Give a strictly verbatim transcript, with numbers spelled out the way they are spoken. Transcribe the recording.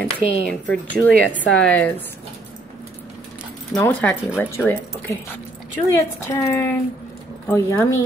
Plantain for Juliet size. No, Tati, let Juliet. Okay, Juliet's turn. Oh, yummy.